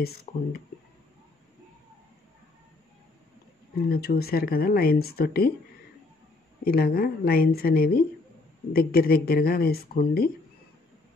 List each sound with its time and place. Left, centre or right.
0.0 s speech: left
3.7 s speech: left
6.6 s speech: left